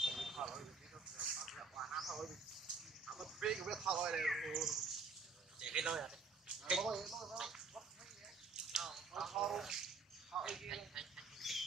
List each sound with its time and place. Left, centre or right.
0.0 s a sound: centre
3.4 s a man's voice: centre
4.2 s speech: centre
5.6 s speech: right
7.0 s speech: centre
7.3 s a sound: centre
11.3 s pig: centre